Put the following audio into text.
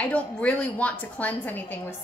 I don't really want to cleanse anything with